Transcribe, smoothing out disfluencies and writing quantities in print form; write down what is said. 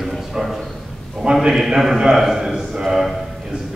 Structure. But one thing it never does is